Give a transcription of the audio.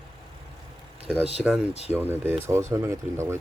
제가 시간 지연에 대해서 설명해 드린다고.